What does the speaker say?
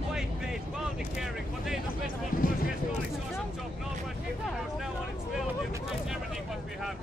White bait, Baltic herring, potatoes, vegetables, fresh garlic sauce on top, now price €50, now only 12, you can taste everything what we have.